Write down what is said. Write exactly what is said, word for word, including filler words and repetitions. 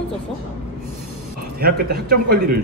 썼어? 아, 대학교 때 학점 관리를.